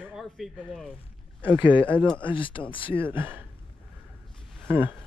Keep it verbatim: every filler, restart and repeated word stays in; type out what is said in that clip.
There are feet below. Okay, I don't, I just don't see it. Huh.